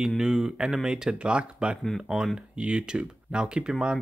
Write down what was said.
New animated like button on YouTube. Now keep in mind